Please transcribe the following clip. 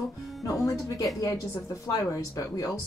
Not only did we get the edges of the flowers, but we also